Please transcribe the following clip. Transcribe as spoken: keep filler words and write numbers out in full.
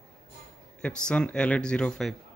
Epson L eight zero five.